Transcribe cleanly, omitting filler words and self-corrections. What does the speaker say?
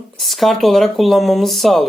SCART olarak kullanmamızı sağlıyor.